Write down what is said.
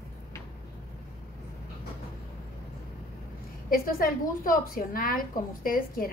Esto es al gusto, opcional, como ustedes quieran.